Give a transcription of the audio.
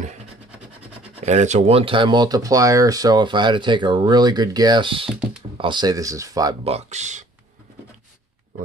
And it's a one-time multiplier, so if I had to take a really good guess, I'll say this is $5.